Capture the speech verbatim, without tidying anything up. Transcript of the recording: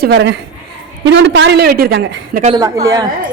பாருங்க, இது வந்து பாறையிலே வெட்டியிருக்காங்க இந்த கல்லுலாம் இல்லையா?